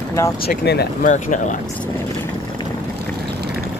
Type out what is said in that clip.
Now checking in at American Airlines today.